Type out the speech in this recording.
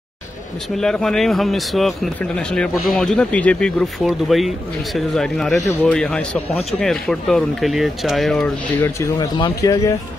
बिस्मिल्लाहिर्रहमानिर्रहीम। हम इस वक्त इंटरनेशनल एयरपोर्ट पर मौजूद हैं। PJP group 4 Dubai से जो ज़ायरीन आ रहे थे वो यहाँ इस वक्त पहुँच चुके हैं एयरपोर्ट पर और उनके लिए चाय और दीगर चीज़ों का अहतमाम किया गया है।